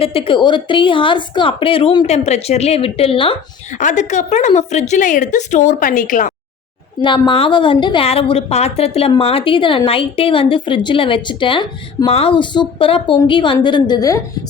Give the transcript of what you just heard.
ஒரு 3 ஹவர்ஸ்க்கு அப்படியே ரூம் டெம்பரேச்சர்லேயே விட்டுடலாம். அதுக்கப்புறம் நம்ம ஃப்ரிட்ஜில் எடுத்து ஸ்டோர் பண்ணிக்கலாம். நான் மாவை வந்து வேறு ஒரு பாத்திரத்தில் மாற்றி இதை நான் நைட்டே வந்து ஃப்ரிட்ஜில் வச்சுட்டேன். மாவு சூப்பராக பொங்கி வந்திருந்தது.